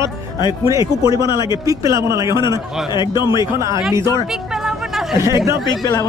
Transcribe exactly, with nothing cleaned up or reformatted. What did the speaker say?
কোনে একো কৰিব নালাগে, পিক পেলাব নালাগে, হয় নে নহয়? একদম এইখন নিজৰ পিক পেলাব নালাগে। একদম পিক পেলাব।